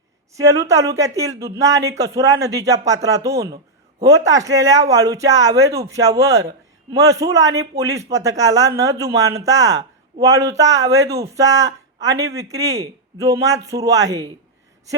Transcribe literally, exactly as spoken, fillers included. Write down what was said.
सेलू तालुक्यातील दुधना आणि कसुरा नदीच्या पात्रातून होत असलेल्या वाळूच्या अवैध उपशावर महसूल आणि पोलीस पथकाला न जुमानता वाळूचा अवैध उपसा आणि विक्री जोमात सुरू आहे.